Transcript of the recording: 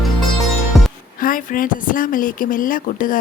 Hi friends, അസ്സലാമു അലൈക്കും. എല്ലാ കൂട്ടുകാർക്കും.